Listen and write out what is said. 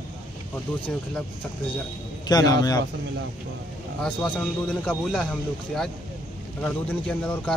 और दोषियों के खिलाफ सख्त। क्या नाम है आप? मिला आपको? आश्वासन 2 दिन का बोला है हम लोग से आज, अगर 2 दिन के अंदर और।